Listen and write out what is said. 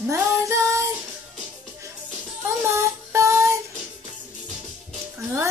My life, oh my life.